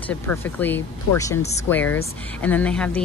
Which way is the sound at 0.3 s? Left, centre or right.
Centre.